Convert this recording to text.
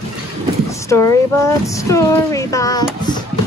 Storybot, Storybot.